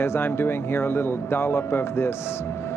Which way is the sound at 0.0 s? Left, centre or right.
Left.